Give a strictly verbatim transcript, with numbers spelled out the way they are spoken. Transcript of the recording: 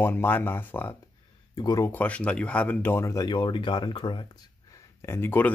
On MyMathLab, you go to a question that you haven't done or that you already got incorrect, and you go to